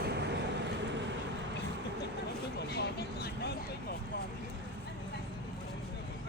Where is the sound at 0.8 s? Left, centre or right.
Right.